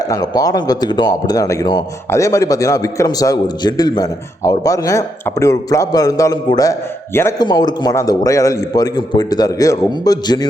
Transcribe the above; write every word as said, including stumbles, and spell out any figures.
நாங்கள் பாடம் கற்றுக்கிட்டோம் அப்படி தான் நினைக்கிறோம். அதே மாதிரி பார்த்தீங்கன்னா விக்ரம் சார் ஒரு ஜென்டில்மேன். அவர் பாருங்கள், அப்படி ஒரு ஃப்ளாப்பாக இருந்தாலும் கூட எனக்கும் அவருக்குமான அந்த உரையாடல் இப்போ வரைக்கும் போயிட்டு தான் இருக்குது. ரொம்ப ஜென்யூன்.